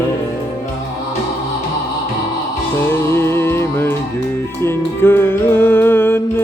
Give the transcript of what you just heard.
새 힘을 주신 그.